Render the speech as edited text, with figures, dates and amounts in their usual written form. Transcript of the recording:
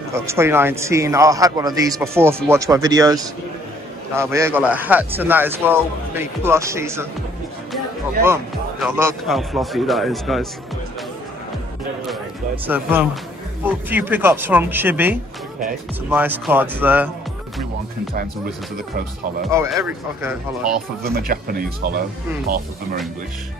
Got 2019. I had one of these before if you watch my videos. But yeah, got like hats and that as well. Many plushies. And oh, boom. Yo, look how fluffy that is, guys. So boom. A few pickups from Chibi. Okay. Some nice cards there. Everyone contains a Wizards of the Coast holo. Oh, every okay, holo. Half of them are Japanese holo, half of them are English.